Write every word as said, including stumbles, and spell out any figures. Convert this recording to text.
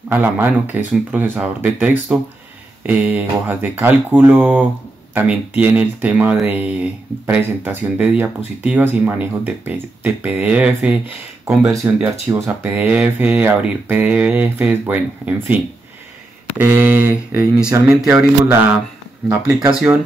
A la mano, que es un procesador de texto, eh, hojas de cálculo. También tiene el tema de presentación de diapositivas y manejo de, P-, de P D F, conversión de archivos a P D F, abrir P D Fs, bueno, en fin. Eh, inicialmente abrimos la, la aplicación.